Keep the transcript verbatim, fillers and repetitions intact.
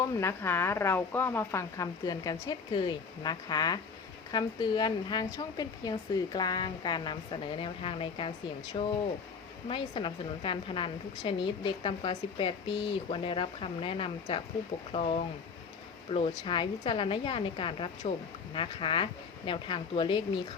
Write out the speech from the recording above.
นะคะเราก็มาฟังคำเตือนกันเช่นเคยนะคะคำเตือนทางช่องเป็นเพียงสื่อกลางการนำเสนอแนวทางในการเสี่ยงโชค ไม่สนับสนุนการพนันทุกชนิด เด็กต่ำกว่า สิบแปด ปี ควรได้รับคำแนะนำจากผู้ปกครอง โปรดใช้วิจารณญาณในการรับชมนะคะ แนวทางตัวเลขมี